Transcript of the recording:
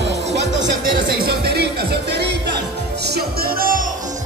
¿Cuántos solteros hay? Solteritas, solteritas, solteros.